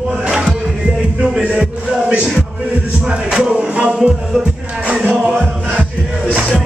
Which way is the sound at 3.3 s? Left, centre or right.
Centre.